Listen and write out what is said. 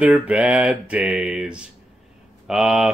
Their bad days.